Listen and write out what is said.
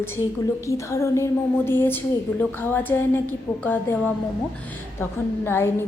এগুলো কী ধরনের মোমো দিয়েছো, এগুলো খাওয়া যায় নাকি পোকা দেওয়া মোমো? তখন রায়নি।